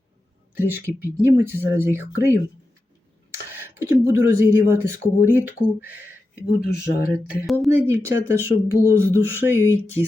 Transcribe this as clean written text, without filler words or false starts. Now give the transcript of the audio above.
Трішки піднімуться, зараз я їх вкрию. Потім буду розігрівати сковорідку і буду жарити. Головне, дівчата, щоб було з душею і тісто.